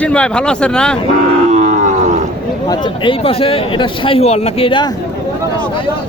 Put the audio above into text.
ভাই ভালো আছেন না? আচ্ছা, এই পাশে এটা শাহিওয়াল নাকি এটা?